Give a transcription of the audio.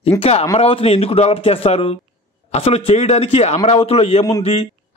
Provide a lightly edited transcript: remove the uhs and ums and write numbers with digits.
ఇంకా అమరావతిని ఎందుకు డెవలప్ చేస్తారు? అసలు చేయడానికి అమరావతిలో ఏముంది?